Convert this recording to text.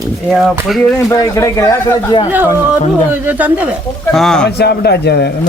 பொரியலும் இப்போ கிடைக்கலையா? கிடைச்சியா? தந்தவே. சாப்பிட்டாச்சு. அது.